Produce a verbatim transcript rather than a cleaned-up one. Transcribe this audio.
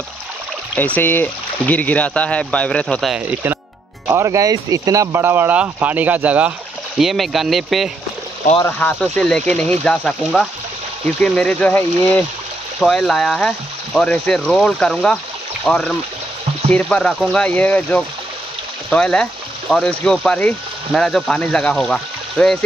ऐसे ही गिर गिराता है, वाइब्रेट होता है इतना। और गाइस इतना बड़ा बड़ा पानी का जगह ये मैं गन्ने पे और हाथों से लेके नहीं जा सकूँगा, क्योंकि मेरे जो है ये टॉयल लाया है और ऐसे रोल करूँगा और सिर पर रखूँगा ये जो टॉयल है, और इसके ऊपर ही मेरा जो पानी जगह होगा। तो ऐसे।